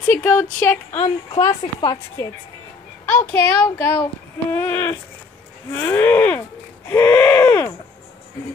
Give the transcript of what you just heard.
To go check on Classic Fox Kids. Okay, I'll go.